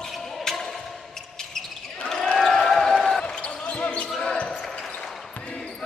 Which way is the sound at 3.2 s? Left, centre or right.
Left.